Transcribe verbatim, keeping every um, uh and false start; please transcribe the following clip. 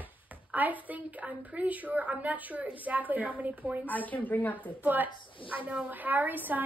I think, I'm pretty sure, I'm not sure exactly Here, how many points. I can bring up the But I know Harry signed.